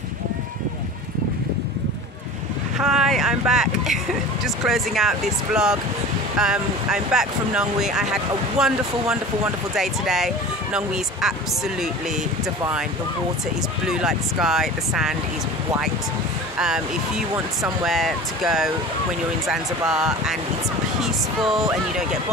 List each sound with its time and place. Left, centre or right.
2.8 s speech: centre
13.8 s speech: centre
16.5 s speech: centre
17.8 s speech: centre
19.9 s speech: centre